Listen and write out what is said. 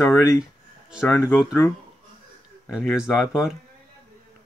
Already starting to go through, and here's the iPod.